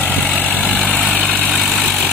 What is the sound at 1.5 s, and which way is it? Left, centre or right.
Vehicle, centre.